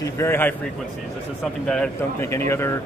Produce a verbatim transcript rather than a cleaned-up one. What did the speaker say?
Very high frequencies. This is something that I don't think any other